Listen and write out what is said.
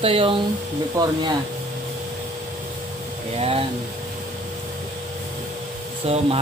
Ito yung before niya. Ayan. So,